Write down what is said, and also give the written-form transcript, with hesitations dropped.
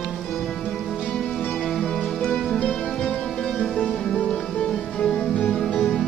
(no speech)